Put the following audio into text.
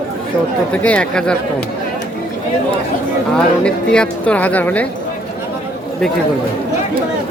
70 থেকে 1000 কম। আর উনি 73,000 হলে বিক্রি করবেন।